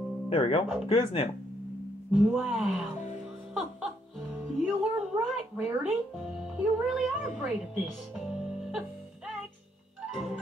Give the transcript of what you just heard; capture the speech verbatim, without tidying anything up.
There we go. Good as new. Wow. You were right, Rarity. You really are great at this. Thanks.